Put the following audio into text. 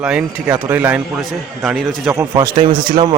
Line ঠিক এতটাই line পড়েছে, দাঁড়িয়ে রয়েছে। যখন ফার্স্ট টাইম এসেছিলাম।